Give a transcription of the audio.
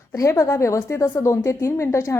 तर हे बघा, व्यवस्थित असं 2 ते 3 मिनटं छान.